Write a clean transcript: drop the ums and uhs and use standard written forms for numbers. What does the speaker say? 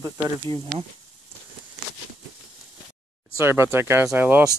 Bit better view now. Sorry about that, guys. I lost.